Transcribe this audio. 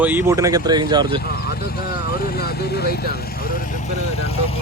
ഈ ബോട്ടിനൊക്കെ എത്രയായിരിക്കും ചാർജ്? അതൊക്കെ അവർ അതൊരു റേറ്റാണ്. അവരൊരു ട്രിപ്പിന് 2-ഓ.